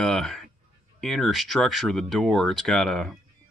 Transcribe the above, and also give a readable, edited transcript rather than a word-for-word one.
Inner structure of the door, it's got a